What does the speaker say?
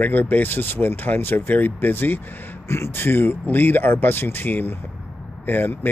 Regular basis when times are very busy to lead our busing team and make